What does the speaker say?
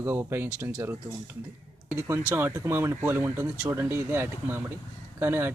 ఉపయోగించడం జరుగుతూ ఉంటుంది. ఇది కొంచెం అటుకు మామిడి పోలి ఉంటుంది. చూడండి, ఇదే అటుకు మామిడి. కానీ.